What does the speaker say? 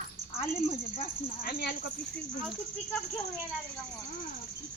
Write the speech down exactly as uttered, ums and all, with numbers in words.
आले म्हणजे बस ना. आम्ही आलो का पिशवी? पिकअप घेऊन येणार आहे.